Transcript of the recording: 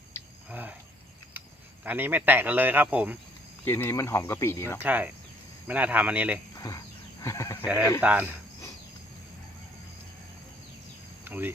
เฮ้ยอันนี้ไม่แตกกันเลยครับผม กินนี้มันหอมกะปิดีเนาะ ใช่ ไม่น่าทำอันนี้เลย เสียดายน้ำตาลอุ้ย